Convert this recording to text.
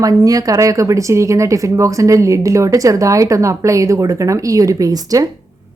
മഞ്ഞ കറയൊക്കെ പിടിച്ചിരിക്കുന്ന ടിഫിൻ ബോക്സിന്റെ ലിഡിലോട്ട് ചെറുതായിട്ടൊന്ന് അപ്ലൈ ചെയ്ത് കൊടുക്കണം ഈ ഒരു പേസ്റ്റ്.